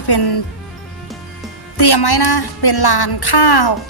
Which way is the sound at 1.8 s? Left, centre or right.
Left.